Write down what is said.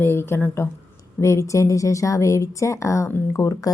വേവിക്കണം കേട്ടോ. വേവിച്ചതിന് ശേഷം ആ വേവിച്ച കൂർക്ക.